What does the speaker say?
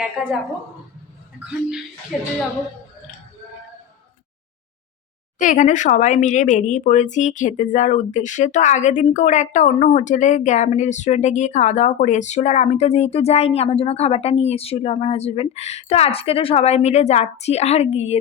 একা যাব, এখন খেতে যাব। তো এখানে সবাই মিলে বেরিয়ে পড়েছি খেতে যাওয়ার উদ্দেশ্যে। তো আগের দিনকে ওরা একটা অন্য হোটেলে মানে রেস্টুরেন্টে গিয়ে খাওয়া দাওয়া করে এসেছিলো, আর আমি তো যেহেতু যাইনি, আমার জন্য খাবারটা নিয়ে এসেছিলো আমার হাজব্যান্ড। তো আজকে তো সবাই মিলে যাচ্ছি, আর গিয়ে।